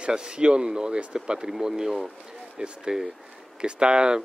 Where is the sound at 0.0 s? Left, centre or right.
Right.